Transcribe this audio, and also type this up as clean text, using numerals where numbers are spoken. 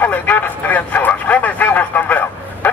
Paliek 21 cilvēks. Ko mēs iegūstam vēl?